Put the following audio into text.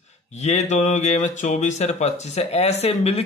ये दोनों गेम है 24 और 25 है, ऐसे मिल।